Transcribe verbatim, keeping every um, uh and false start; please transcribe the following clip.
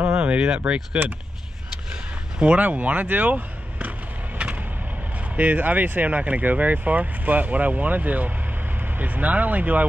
I don't know, maybe that brake's good. What I wanna do is, obviously I'm not gonna go very far, but what I wanna do is not only do I